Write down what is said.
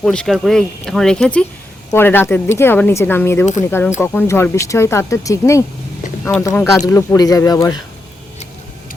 পরিষ্কার করে এখন রেখেছি, পরে রাতের দিকে আবার নিচে নামিয়ে দেবো খুনি, কারণ কখন ঝড় বৃষ্টি হয় তার তো ঠিক নেই, আমার তখন গাছগুলো পড়ে যাবে আবার।